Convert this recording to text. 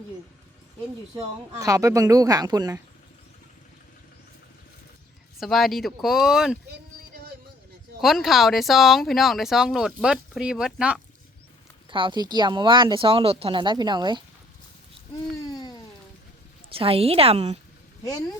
เห็นอยู่สองอัน เขาไปเบิ่งดูข้างพุ่นนะ สบายดีทุกคน เห็นเลยเด้อมื้อน่ะ คนข่าวได้ซองพี่น้องได้ซองโหลดเบิดพอดีเบิดเนาะ ข่าวที่เกี่ยวเมื่อวานได้ซองโหลดเท่านั้นได้พี่น้องเอ้ย ใสดำ เห็น